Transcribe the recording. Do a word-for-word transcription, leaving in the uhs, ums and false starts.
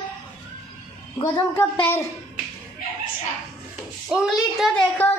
गौतम का पैर, उंगली तो देखो।